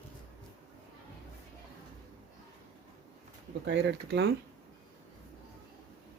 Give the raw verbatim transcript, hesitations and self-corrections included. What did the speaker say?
இப்போ கயிறு எடுத்துக்கலாம்.